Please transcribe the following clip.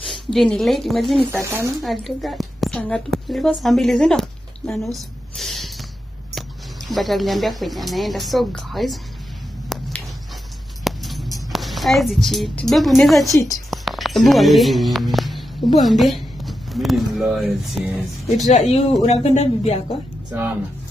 Juu ni late, imagine ni saa 5, alitoka saa ngapi? Ilikuwa saa 2, si ndio? Na nusu. But aliniambia kwenye anaenda. So guys, hawezi cheat. Babe, unaweza cheat? Hebu waambie. Hebu waambie. Mimi ni mloyal, siwezi. You unapenda bibi yako? Sana.